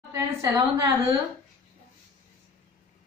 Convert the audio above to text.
Friends, ఎలా ఉన్నారు?